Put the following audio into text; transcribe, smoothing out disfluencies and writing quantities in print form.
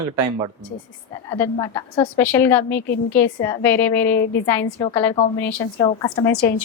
Time పడుతుంది. చేసిస్తారు అదనమాట. సో స్పెషల్గా మీకు ఇన్ కేస్ వేరే వేరే డిజైన్స్లో, కలర్ కాంబినేషన్స్లో కస్టమైజ్.